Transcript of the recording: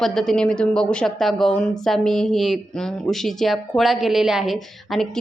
पद्धतीने मी तुम्ही बघू शकता गाऊनचा मी ही उशीच्या खोळा केलेल्या आहेत आणि.